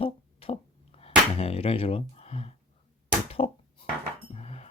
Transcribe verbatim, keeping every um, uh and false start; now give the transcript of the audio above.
톡, 톡. 네, 이런 식으로 톡.